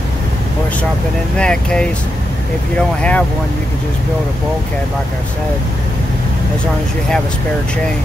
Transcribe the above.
or something. In that case, if you don't have one, you can just build a bulkhead, like I said, as long as you have a spare chain.